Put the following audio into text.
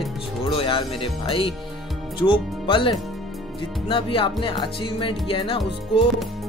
छोड़ो यार मेरे भाई, जो पल जितना भी आपने अचीवमेंट किया है ना उसको।